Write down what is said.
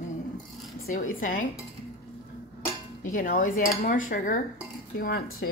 See what you think. You can always add more sugar if you want to.